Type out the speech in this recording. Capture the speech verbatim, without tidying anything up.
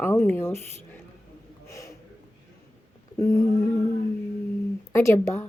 Almıyoruz. Hmm, acaba.